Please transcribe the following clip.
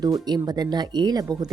ಎಂಬುದನ್ನು ಹೇಳಬಹುದೇ?